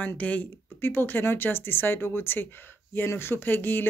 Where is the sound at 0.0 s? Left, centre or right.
Left.